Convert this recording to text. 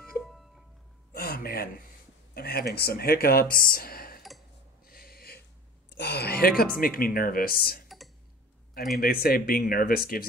Oh man, I'm having some hiccups. Hiccups make me nervous. I mean, they say being nervous gives